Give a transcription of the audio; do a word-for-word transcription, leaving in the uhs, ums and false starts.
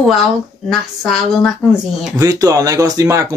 Na sala ou na cozinha. Virtual, negócio de macumba.